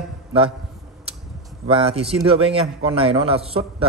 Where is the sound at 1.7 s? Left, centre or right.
Centre.